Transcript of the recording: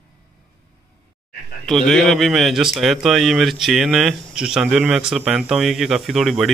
तो देखिए अभी मैं जस्ट आया था, ये मेरी चेन है जो चांदी वाली मैं अक्सर पहनता हूँ, ये कि काफ़ी थोड़ी बड़ी।